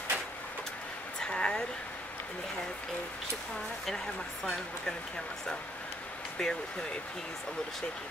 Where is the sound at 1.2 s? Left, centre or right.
Centre.